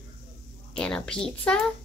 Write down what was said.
And a pizza?